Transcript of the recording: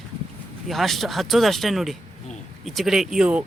ಅಷ್ಟು ಹಚ್ಚೋದು ಅಷ್ಟೇ ನೋಡಿ. ಈಚೆ ಕಡೆ.